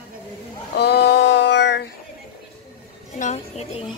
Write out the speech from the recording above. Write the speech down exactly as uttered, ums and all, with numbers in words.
Or no, eating.